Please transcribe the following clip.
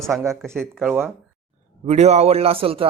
सांगा कसे आहेत कळवा. व्हिडिओ आवडला असेल तर.